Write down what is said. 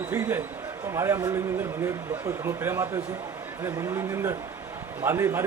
થઈ જાય તો મારે આ મંડળીની અંદર મને લોકોએ ઘણો પ્રેમ આપ્યો છે અને મંડળીની અંદર મારે મારી.